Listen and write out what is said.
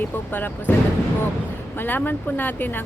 Po para po sa ganun po malaman po natin ang